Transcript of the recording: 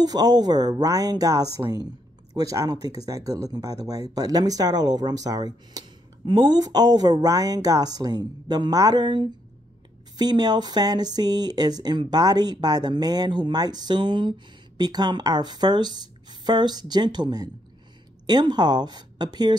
Move over Ryan Gosling, which I don't think is that good looking, by the way. But let me start all over. I'm sorry. Move over Ryan Gosling. The modern female fantasy is embodied by the man who might soon become our first gentleman. Emhoff appears